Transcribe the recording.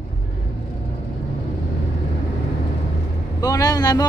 Bon là on a